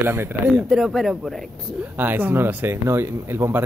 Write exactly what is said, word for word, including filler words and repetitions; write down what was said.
La metralla. Entró, pero por aquí. Ah, eso no lo sé. No, el bombardeo.